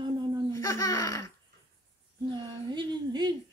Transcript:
No, he didn't.